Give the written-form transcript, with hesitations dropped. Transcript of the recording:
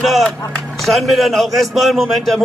Da standen wir dann auch erstmal einen Moment am